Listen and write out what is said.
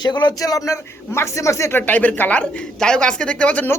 সেগুলো হচ্ছে আপনার মাক্সি মাক্সি একটা টাইপের কালার। যাই হোক, আজকে দেখতে পাচ্ছেন।